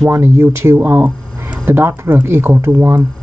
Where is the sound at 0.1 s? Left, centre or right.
Right.